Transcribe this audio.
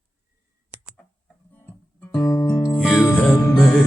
You have made.